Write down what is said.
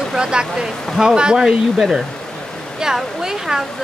Product. How? Why are you better? Yeah, we have.